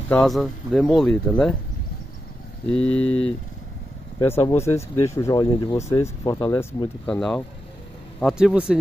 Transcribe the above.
Casa demolida, né? E peço a vocês que deixem o joinha de vocês, que fortalece muito o canal. Ativa o sininho.